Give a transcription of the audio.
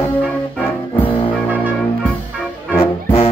(no speech)